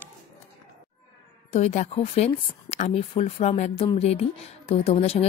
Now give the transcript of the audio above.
তো এই দেখো ফ্রেন্ডস, আমি ফুল ফর্ম একদম রেডি। তো তোমাদের সঙ্গে।